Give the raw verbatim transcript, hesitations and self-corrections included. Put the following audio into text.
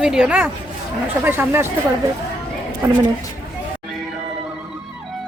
Video না, সবাই সামনে আসতে পারবে। One minute.